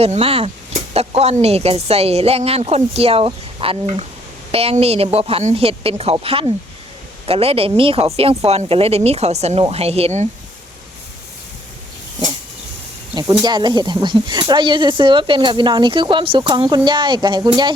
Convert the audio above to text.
นมาแต่ก่อนนี่ก็ใส่แรงงานคนเกี่ยว อันแปลงนี่เนี่ยบัวผันเฮ็ดเป็นข้าวพันธุ์ ก็เลยได้มีข้าวเฟียงฟอนก็เลยได้มีข้าวสนุให้เห็น เนี่ยคุณยายแล้วเฮ็ดให้เบิ่งเราอยู่ซื่อๆว่าเป็นกับพี่น้องนี่คือความสุขของคุณยายก็ให้คุณยาย